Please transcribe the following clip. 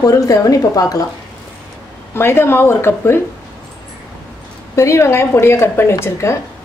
பொருள் தேவைன்னு இப்போ பார்க்கலாம். மைதா மாவு ஒரு கப்பு, பெரிய வெங்காயம் பொடியாக கட் பண்ணி வச்சுருக்கேன்.